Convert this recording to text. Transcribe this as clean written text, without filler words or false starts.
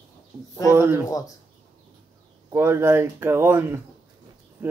כל העיקרון.